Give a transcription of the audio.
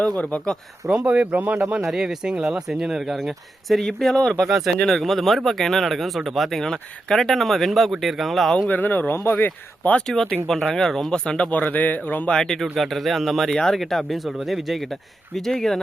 அளவுக்கு ஒரு பக்கம் ரொம்பவே பிரம்மாண்டமாக நிறைய விஷயங்களெல்லாம் செஞ்சுன்னு இருக்காருங்க. சரி, இப்படியெல்லாம் ஒரு பக்கம் செஞ்சுன்னு இருக்கும்போது மறுபக்கம் என்ன நடக்குதுன்னு சொல்லிட்டு பார்த்தீங்கன்னா, கரெக்டாக நம்ம வெண்பா குட்டி இருக்காங்களோ அவங்க இருந்து ரொம்பவே பாசிட்டிவாக திங்க் பண்ணுறாங்க. ரொம்ப சண்டை போடுறது, ரொம்ப ஆட்டிடியூட் காட்டுறது, அந்த மாதிரி யாருக்கிட்ட அப்படின்னு சொல்றது விஜய் கிட்ட. விஜய் கிட்ட.